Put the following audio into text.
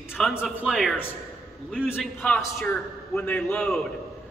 Tons of players losing posture when they load.